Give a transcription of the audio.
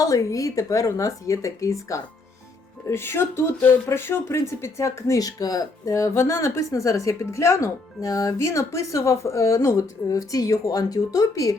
І тепер у нас є такий скарб. Що тут, про що, в принципі, ця книжка? Вона написана, зараз я підгляну. Він описував, ну, от, в цій його антиутопії.